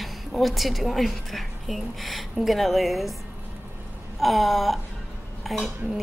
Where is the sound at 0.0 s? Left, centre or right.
Centre.